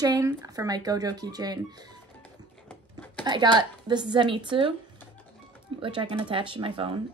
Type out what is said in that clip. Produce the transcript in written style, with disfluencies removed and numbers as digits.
Chain for my Gojo keychain. I got this Zenitsu, which I can attach to my phone.